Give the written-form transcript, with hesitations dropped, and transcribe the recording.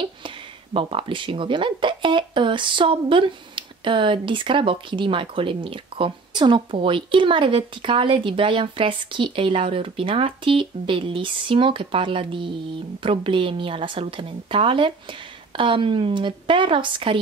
Bao Publishing ovviamente, e Sob di Scarabocchi di Michael e Mirko. Sono poi Il mare verticale di Brian Freschi e Ilaria Urbinati, bellissimo, che parla di problemi alla salute mentale. Terra.